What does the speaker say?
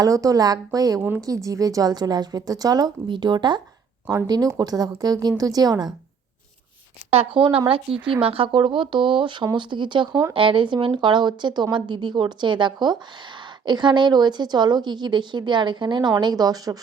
ভালো তো লাগবে, এমনকি জিভে জল চলে আসবে। তো চলো ভিডিওটা কন্টিনিউ করতে থাকো, কেউ কিন্তু যেও না। এখন আমরা কি কি মাখা করব, তো সমস্ত কিছু এখন অ্যারেঞ্জমেন্ট করা হচ্ছে। তো আমার দিদি করছে, দেখো এখানে রয়েছে। চলো কি কি দেখিয়ে দিই। আর এখানে না অনেক দর্শক।